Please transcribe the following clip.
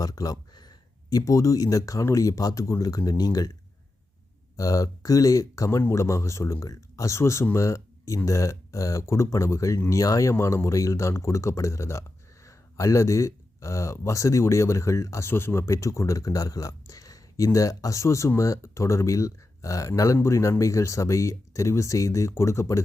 பார்க்கலாம். இப்போது இந்த காணொலியை பார்த்து கொண்டிருக்கின்ற நீங்கள் கீழே கமெண்ட் மூலமாக சொல்லுங்கள், அஸ்வசும இந்த கொடுப்பனவுகள் நியாயமான முறையில் தான் கொடுக்கப்படுகிறதா அல்லது வசதி உடையவர்கள் அஸ்வசும பெற்றுக்கொண்டிருக்கின்றார்களா? இந்த அஸ்வசும தொடர்பில் நலன்புரி நன்மைகள் சபை தெரிவு செய்து கொடுக்கப்படுகிற.